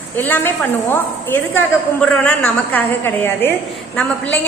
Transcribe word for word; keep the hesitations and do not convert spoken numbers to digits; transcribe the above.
எல்லாமே பண்ணுவோம். எதுக்காக கும்பிடுறோம்னா நமக்காக கிடையாது, நம்ம பிள்ளைங்க.